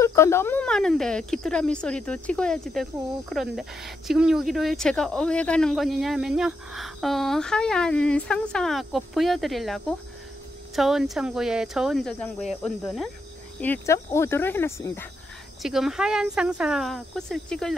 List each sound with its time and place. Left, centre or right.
0.0 s speech: centre